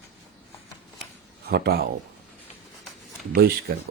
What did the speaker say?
হটাও, বহিষ্কার।